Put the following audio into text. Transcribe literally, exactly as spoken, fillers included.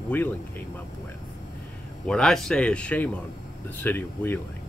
Wheeling came up with. What I say is shame on the city of Wheeling.